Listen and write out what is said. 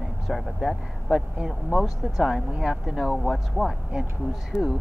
Sorry about that. But most of the time, we have to know what's what and who's who.